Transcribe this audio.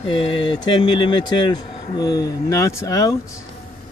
10 millimeter nuts out.